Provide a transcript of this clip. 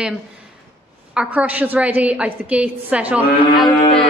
Our crush is ready. I've the gates set up out there.